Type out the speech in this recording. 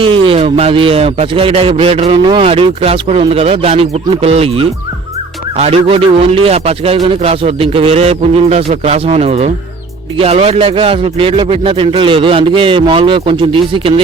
మాది పచ్చకాకి డాగ బ్రీడర్ను అడవి క్రాస్ కూడా ఉంది కదా, దానికి పుట్టిన పిల్లలకి. ఆ అడవి కోడి ఓన్లీ ఆ పచ్చకాయతోనే క్రాస్ అవుద్ది, ఇంకా వేరే పుంజులతో అసలు క్రాస్ అవనివ్వదు. వీటికి అలవాటు లేక అసలు ప్లేట్లో పెట్టినా తింటలేదు. అందుకే మామూలుగా కొంచెం తీసి కింద.